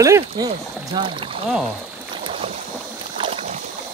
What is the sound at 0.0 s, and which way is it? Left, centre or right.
Speech, centre.